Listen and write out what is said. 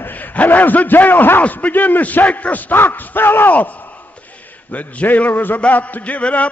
And as the jailhouse began to shake, the stocks fell off. The jailer was about to give it up.